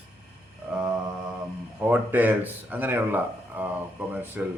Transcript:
Hotels, അങ്ങനെയുള്ള commercial.